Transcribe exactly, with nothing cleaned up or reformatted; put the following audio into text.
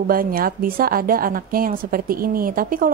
Banyak, bisa ada anaknya yang seperti ini. Tapi kalau